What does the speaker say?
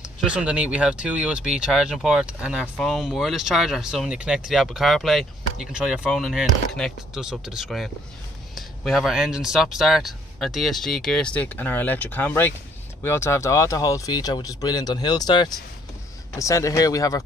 Just underneath we have two USB charging ports and our phone wireless charger, so when you connect to the Apple CarPlay, you can throw your phone in here and it'll connect just up to the screen. We have our engine stop start, our DSG gear stick and our electric handbrake. We also have the auto hold feature, which is brilliant on hill starts. The centre here we have our